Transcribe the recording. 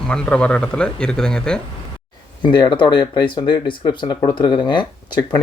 மன்ற வர இடத்துல இருக்குதுங்க இது. இந்த இடத்தோடைய ப்ரைஸ் வந்து டிஸ்கிரிப்ஷனில் கொடுத்துருக்குதுங்க. செக் பண்ணி.